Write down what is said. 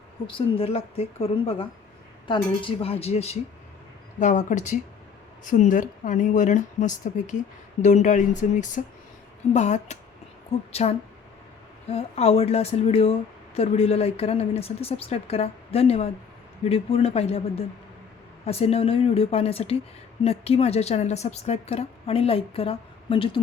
खूप सुंदर लागते, करून बघा. तांदळाची भाजी अशी गावाकडची सुंदर आणि वरण मस्तपैकी दोन डाळींचं मिक्स भात खूप छान. आवडला असेल व्हिडिओ तर व्हिडिओला लाईक करा, नवीन असेल तर सबस्क्राईब करा. धन्यवाद व्हिडिओ पूर्ण पाहिल्याबद्दल. असे नवनवीन व्हिडिओ पाहण्यासाठी नक्की माझ्या चॅनलला सबस्क्राईब करा आणि लाईक करा, म्हणजे.